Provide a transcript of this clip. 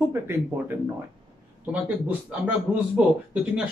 খুব একটা ইম্পর্টেন্ট নয়। তোমাকে আমরা বুঝবো যে তুমি।